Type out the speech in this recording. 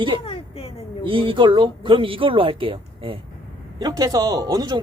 이게 할 때는 이걸로? 그럼 이걸로 할게요. 예. 이렇게 해서 어느 정도.